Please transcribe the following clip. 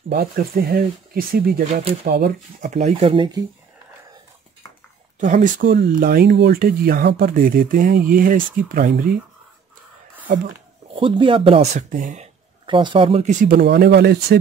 बात करते हैं किसी भी जगह पे पावर अप्लाई करने की, तो हम इसको लाइन वोल्टेज यहाँ पर दे देते हैं। ये है इसकी प्राइमरी। अब ख़ुद भी आप बना सकते हैं, ट्रांसफार्मर किसी बनवाने वाले से।